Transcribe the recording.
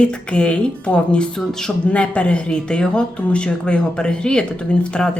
Рідкий повністю, щоб не перегріти його, тому що як ви його перегрієте, то він втратить.